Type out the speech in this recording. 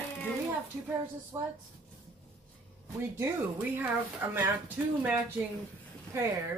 Do we have two pairs of sweats? We do. We have two matching pairs.